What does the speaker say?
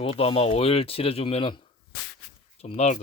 이것도 아마 오일 칠해주면은 좀 나을 것.